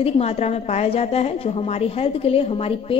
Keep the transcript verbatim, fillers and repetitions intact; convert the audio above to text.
अधिक मात्रा में पाया जाता है, जो हमारी हेल्थ के लिए, हमारी पेट।